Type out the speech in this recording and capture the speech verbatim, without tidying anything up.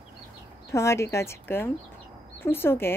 병아리가 지금 품속에.